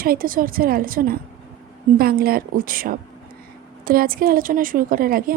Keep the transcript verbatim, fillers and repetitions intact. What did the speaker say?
সাহিত্য চর্চার আলোচনা বাংলার উৎসব। তবে আজকের আলোচনা শুরু করার আগে।